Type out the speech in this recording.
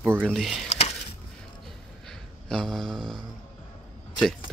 Burgundy. Sí.